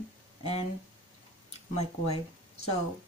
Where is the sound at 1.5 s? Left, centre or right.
Left.